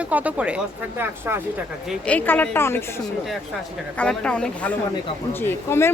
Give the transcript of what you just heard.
কত করে? গজ থাকবে 180 টাকা। এই কালারটা অনেক সুন্দর। 180 টাকা। কালারটা অনেক ভালো মানের কাপড়। জি, কমের।